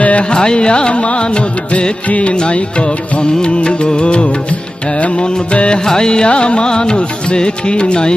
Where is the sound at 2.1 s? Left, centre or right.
Left.